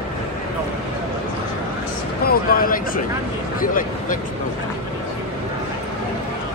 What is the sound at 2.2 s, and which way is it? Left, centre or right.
Speech, left.